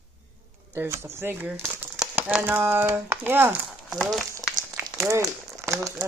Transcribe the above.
There's the figure. And yeah, it looks great. It looks